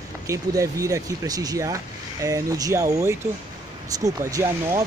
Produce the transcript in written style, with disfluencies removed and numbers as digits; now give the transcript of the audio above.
Quem puder vir aqui prestigiar no dia 8, desculpa, dia 9.